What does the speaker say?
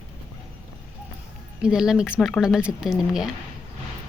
ಇದೆಲ್ಲ ಮಿಕ್ಸ್ ಮಾಡ್ಕೊಂಡಾದ್ಮೇಲೆ ಸಿಗ್ತೀನಿ ನಿಮಗೆ.